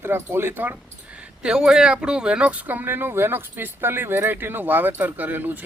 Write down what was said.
કોલીથડ. તેઓએ આપણું વેનોક્સ કંપનીનું વેનોક્સ 45 વેરાયટીનું વાવેતર કરેલું છે.